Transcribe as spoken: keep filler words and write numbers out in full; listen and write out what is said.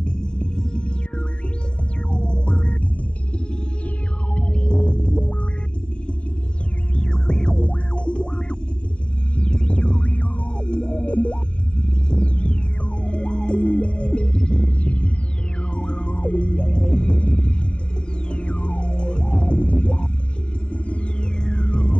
(no speech)